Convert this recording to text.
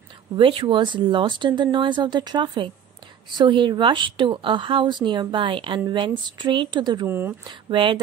which was lost in the noise of the traffic. So he rushed to a house nearby and went straight to the room where the